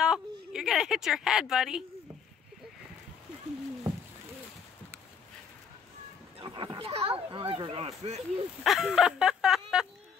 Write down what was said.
You're gonna hit your head, buddy. I don't think we're gonna fit.